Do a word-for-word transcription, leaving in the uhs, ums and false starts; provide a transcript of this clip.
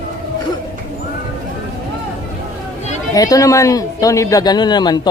Ito naman, Tony Vlog, ano na naman to?